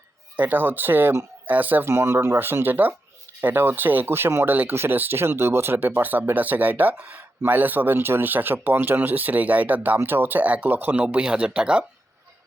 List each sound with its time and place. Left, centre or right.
0.3 s speech: right
1.9 s speech: right
11.0 s speech: centre